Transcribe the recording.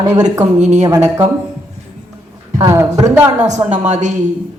அனைவருக்கும் இனிய வணக்கம். பிருந்தா அண்ணா சொன்ன மாதிரி.